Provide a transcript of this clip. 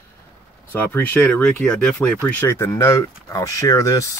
So I appreciate it, Ricky. I definitely appreciate the note. I'll share this.